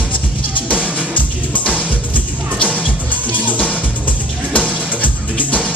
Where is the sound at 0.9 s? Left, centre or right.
Left.